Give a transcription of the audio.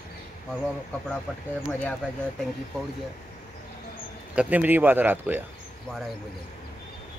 और वो कपड़ा पटके मरिया का जो टंकी फोड़ दिया। कितने बजे की बात है रात को? या 12-1 बजे।